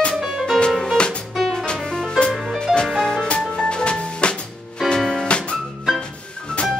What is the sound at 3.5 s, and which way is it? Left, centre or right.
Music, left.